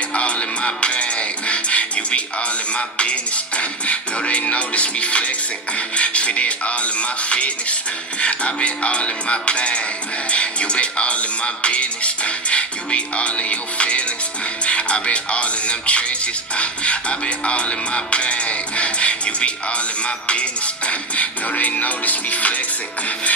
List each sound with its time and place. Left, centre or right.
0.1 s speech: left